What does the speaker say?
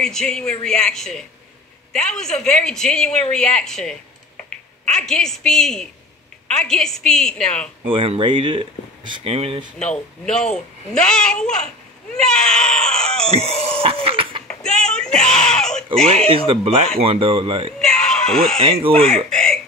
Genuine reaction. That was a very genuine reaction. I get speed. I get speed now. What, him raging? Screaming this? No, no, no, no! No, no! What is the black one though? Like, no! What angle is it?